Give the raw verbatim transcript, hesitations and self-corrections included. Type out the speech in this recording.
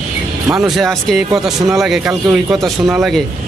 মানুষে আজকে এই কথা শোনা লাগে, কালকে ওই কথা শোনা লাগে।